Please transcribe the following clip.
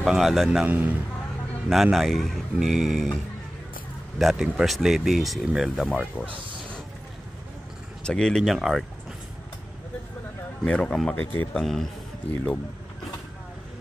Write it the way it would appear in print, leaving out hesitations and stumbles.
Pangalan ng nanay ni dating First Lady si Imelda Marcos. Sa gilid niyang arc, meron kang makikitang ilog.